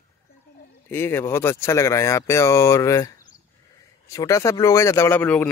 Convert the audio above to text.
ठीक है, बहुत अच्छा लग रहा है यहाँ पे। और छोटा सा ब्लॉग है, ज़्यादा बड़ा ब्लॉग।